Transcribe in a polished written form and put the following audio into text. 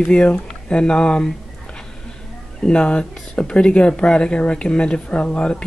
Review, and no, it's a pretty good product. I recommend it for a lot of people.